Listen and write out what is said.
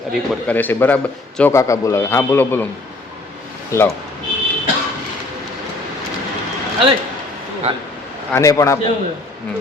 Report કરે છે, બરાબર. ચો કાકા બોલાવે. હા, બોલો બોલો, લાવો. આને પણ આપો.